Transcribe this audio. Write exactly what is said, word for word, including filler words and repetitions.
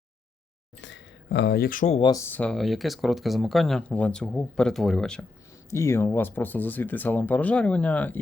Е, Якщо у вас е, якесь коротке замикання в ланцюгу перетворювача. І у вас просто засвітиться лампа розжарювання.